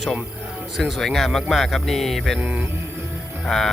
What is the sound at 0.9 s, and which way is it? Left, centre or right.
Speech, centre.